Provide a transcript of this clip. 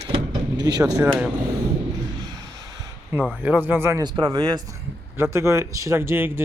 Drzwi się otwierają. No i rozwiązanie sprawy jest. Dlatego się tak dzieje, gdy